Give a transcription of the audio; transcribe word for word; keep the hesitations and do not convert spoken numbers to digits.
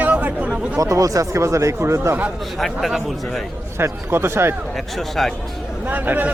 কত বলছে আজকে বাজারে এই খুরের দাম? ষাট টাকা বলছে ভাই। ষাট? কত ষাট? একশো ষাট। একশো।